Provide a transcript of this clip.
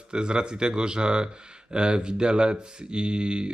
Z racji tego, że widelec i